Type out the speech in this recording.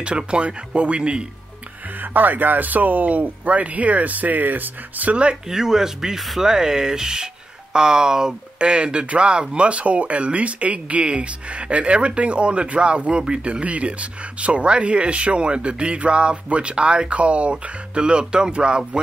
To the point where we need. All right, guys, so right here it says select USB flash, and the drive must hold at least 8 gigs, and everything on the drive will be deleted. So right here is showing the D drive, which I call the little thumb drive.